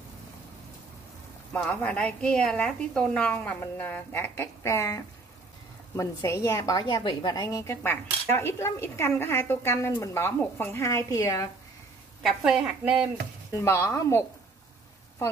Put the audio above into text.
Bỏ vào đây cái lá tía tô non mà mình đã cắt ra. Mình sẽ bỏ gia vị vào đây nghe các bạn. Nó ít lắm, ít canh, có 2 tô canh nên mình bỏ 1/2 thìa cà phê hạt nêm. Mình bỏ 1